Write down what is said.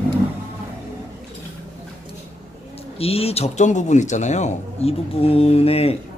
이 접점 부분 있잖아요. 이 부분에.